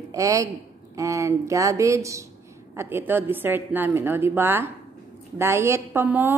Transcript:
Egg and cabbage. At ito, dessert namin, o, di ba? Diet pa mo.